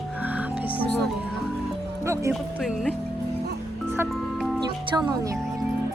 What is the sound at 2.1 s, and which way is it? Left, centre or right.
Music, centre.